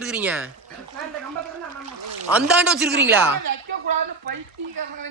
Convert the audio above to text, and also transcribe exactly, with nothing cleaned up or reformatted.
இருக்கிறீங்க? அந்தாண்ட வச்சிருக்கிறீங்களா? வைக்க கூடாதுன்னு பைத்தியக்காரங்க.